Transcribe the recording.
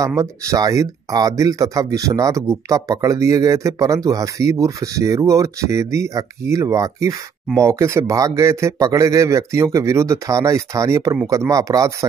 अहमद, शाहिद, आदिल तथा विश्वनाथ गुप्ता पकड़ लिए गए थे, परंतु हसीब उर्फ शेरू और छेदी, अकील, वाकिफ मौके से भाग गए थे। पकड़े गए व्यक्तियों के विरुद्ध थाना स्थानीय पर मुकदमा अपराध।